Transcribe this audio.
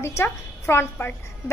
বডিটা front part.